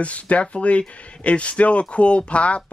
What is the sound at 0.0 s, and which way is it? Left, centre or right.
Speech, left.